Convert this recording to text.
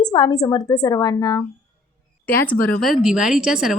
स्वामी समर्थ सर्वांना. त्याचबरोबर दिवाळीच्या सर्व.